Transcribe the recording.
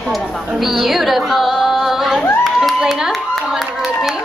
Beautiful. Miss Lena, come on over with me.